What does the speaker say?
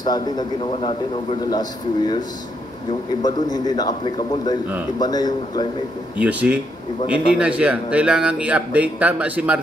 Study na ginawa natin over the last few years, yung iba dun hindi na applicable dahil iba na yung climate eh. You see? Iba na Hindi na siya. Kailangan i-update. Tama si.